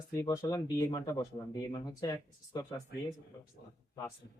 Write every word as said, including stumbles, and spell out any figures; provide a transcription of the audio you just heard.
Three বসালাম, B এর মানটা বসালাম। বি এর মান হচ্ছে x square plus three x plus.